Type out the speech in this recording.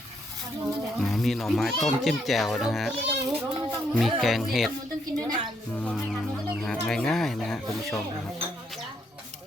นะมีหน่อไม้ต้มจิ้มแจ่วนะฮะ มีแกงเห็ด นะฮะง่ายๆนะฮะคุณผู้ชมนะครับ